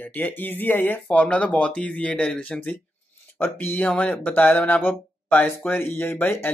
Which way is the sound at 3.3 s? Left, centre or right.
Left.